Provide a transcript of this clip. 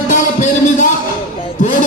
చట్టాల పేరు మీద పోడు.